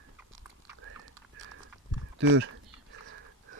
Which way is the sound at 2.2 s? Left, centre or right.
Right.